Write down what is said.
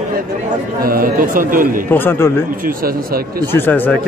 94lik. 94lik. 388. 388.